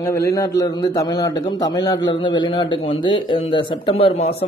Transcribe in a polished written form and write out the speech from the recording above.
வெளிநாட்டிலிருந்து தமிழ்நாட்டுக்கும் தமிழ்நாட்டிலிருந்து வெளிநாட்டுக்கும் வந்து இந்த செப்டம்பர் மாதம்.